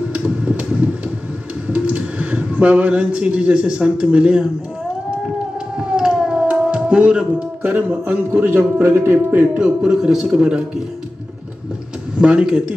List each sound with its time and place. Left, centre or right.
0.1 s a sound: centre
1.7 s speech: right
5.8 s music: centre
7.6 s speech: right
8.3 s speech: right
9.4 s a man's voice: centre
12.2 s a man's voice: centre